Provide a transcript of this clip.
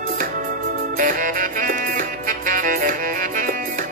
(no speech)